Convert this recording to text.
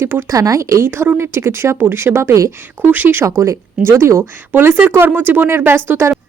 থানায় এই ধরনের চিকিৎসা পরিষেবা পেয়ে খুশি সকলে। যদিও পুলিশের কর্মজীবনের ব্যস্ততার।